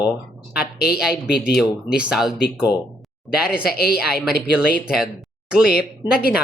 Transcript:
At AI video ni Zaldy Co. That is a AI manipulated clip na ginamit.